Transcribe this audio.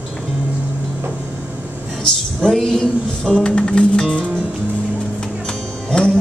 That's waiting for me. And